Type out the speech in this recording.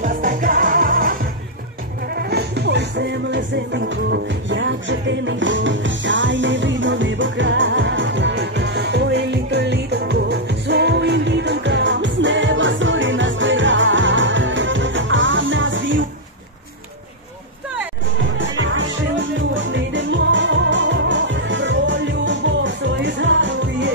Ой, земле, земленько, як же темненько, та й не видно небо край. Ой, літо, літонько, своїм літонькам з неба зорі назбирай. А нас б'ють, а женуть ми йдемо, про любов свою згадує.